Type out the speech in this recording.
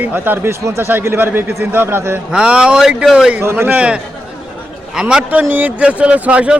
হয়তো আর 20-50 সাইকেল এবার বিক্রি চিন্তা ভাবনা আছে। হ্যাঁ, ওইটাই মানে আমার তো নিয়ে ছিল 600।